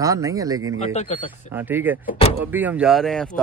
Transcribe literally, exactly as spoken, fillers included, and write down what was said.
नहीं है लेकिन ये अटक अटक से। हाँ ठीक है, तो अभी हम जा रहे हैं।